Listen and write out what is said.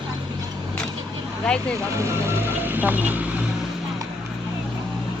जायचंय का? थांब.